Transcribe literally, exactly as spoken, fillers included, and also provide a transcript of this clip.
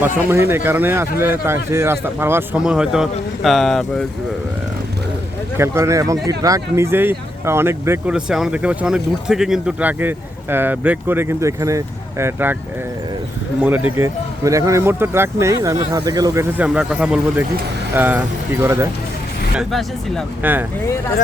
ভারসাম্যহীন, এই কারণে আসলে তা সে রাস্তা পার হওয়ার সময় হয়তো আহ, খেয়াল করেনি এবং কি ট্রাক নিজেই অনেক ব্রেক করেছে। আমরা দেখতে পাচ্ছি অনেক দূর থেকে কিন্তু ট্রাকে ব্রেক করে কিন্তু এখানে ট্রাক মহিলাটিকে, মানে এখন এই মুহূর্তে ট্রাক নেই, আমরা থানা থেকে লোক এসেছে, আমরা কথা বলবো, দেখি আহ, কি করা যায়। ওই পাশে ছিলাম। হ্যাঁ। এই।